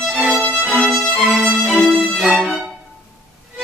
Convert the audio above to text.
(no speech)